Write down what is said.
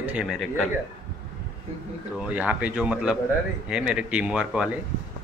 थे मेरे कल. तो यहाँ पे जो मतलब है मेरे टीम वर्क वाले.